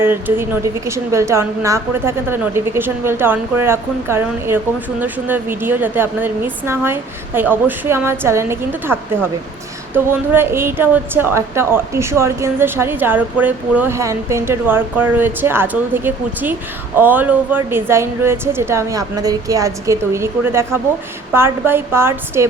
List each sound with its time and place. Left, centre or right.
0.0 s a woman's voice: centre